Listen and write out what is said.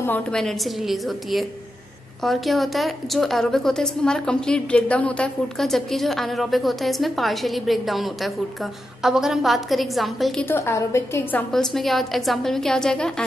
Amount में energy release होती है। और क्या होता है, जो एरोबिक होता है इसमें हमारा कंप्लीट ब्रेकडाउन होता है फूड का, जबकि जो एनारोबिक होता है इसमें पार्शियली ब्रेकडाउन होता है फूड का। अब अगर हम बात करें एग्जाम्पल की, तो एरोबिक के एग्जाम्पल्स में क्या, एग्जाम्पल में क्या आ जाएगा?